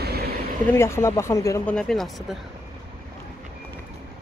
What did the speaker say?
Dedim yaxına baxım görüm bu nə binasıdır.